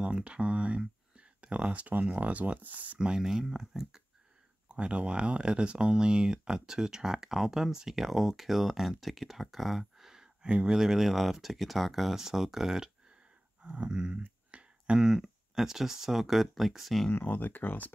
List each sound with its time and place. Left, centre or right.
0.0 s speech: right
3.0 s speech: centre
10.8 s speech: centre
13.6 s a sound: right
15.2 s speech: centre
17.1 s speech: left